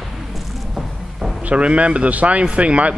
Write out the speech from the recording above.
So remember the same thing, mate.